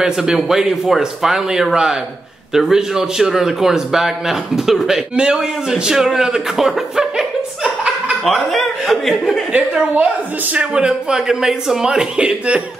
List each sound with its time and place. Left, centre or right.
0.0 s speech: centre
5.1 s speech: centre
8.2 s speech: centre
9.5 s a woman's voice: right